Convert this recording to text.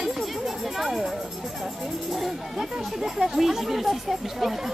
Oui, j'y vais le 6, mais je prends.